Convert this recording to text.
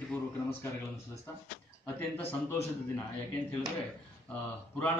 ಪೂರ್ವಕ ನಮಸ್ಕಾರಗಳನ್ನು ಸಲ್ಲಿಸ್ತಾ, ಅತ್ಯಂತ ಸಂತೋಷದ ದಿನ. ಯಾಕೆ ಅಂತ ಹೇಳಿದ್ರೆ ಪುರಾಣ.